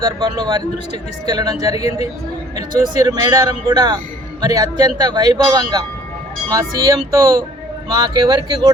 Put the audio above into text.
సందర్భంలో వారి దృష్టికి తీసుకెళ్లడం జరిగింది. మీరు చూసిరు, మేడారం కూడా మరి అత్యంత వైభవంగా మా సీఎంతో మాకెవరికి కూడా.